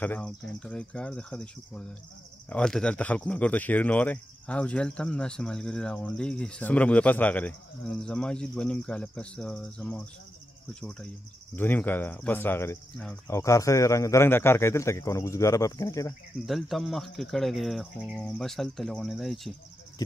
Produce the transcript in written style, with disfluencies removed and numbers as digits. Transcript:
ښه دی. او پینټرۍ کار دی، ښه دی، شکر دی. او هلته خلکو ملګرو ته شعرونه اورې؟ او جی، هلته هم داسې ملګري راغونډېږي. څومره موده پس راغلې؟ زما جی 2.5 کاله پس، زما اوس په چوټه یم. 2.5 کاله پس راغلې. او کار ښه دی؟ رنګ د رنګ دا کار کوي دلته کې کونه ګوزګاره به پکې نه کېده؟ دلته هم مخکې کړی دی، خو بس هلته لغونې دی چې.